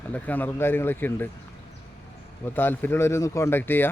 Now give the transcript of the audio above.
നല്ല കിണറും കാര്യങ്ങളൊക്കെ ഉണ്ട്. അപ്പോൾ താല്പര്യമുള്ളവരൊന്ന് കോൺടാക്ട് ചെയ്യുക.